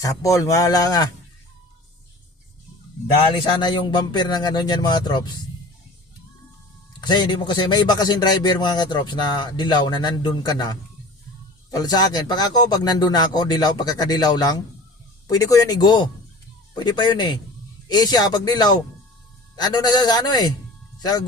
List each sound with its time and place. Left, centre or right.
0.0 s a man's voice: centre
3.4 s a man's voice: centre
7.0 s a man's voice: centre